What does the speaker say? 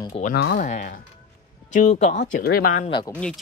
Của nó là chưa có chữ Ray-Ban và cũng như.